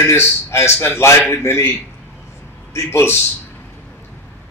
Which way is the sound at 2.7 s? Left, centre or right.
Left.